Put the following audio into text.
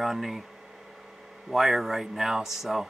On the wire right now, so.